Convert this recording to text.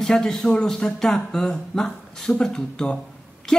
Siate solo start-up? Ma soprattutto, chi è